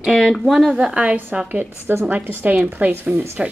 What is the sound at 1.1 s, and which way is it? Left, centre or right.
Speech, right.